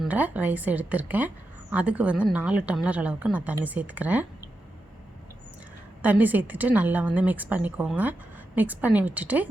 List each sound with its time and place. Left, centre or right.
0.0 s a woman's voice: centre
6.0 s a woman's voice: centre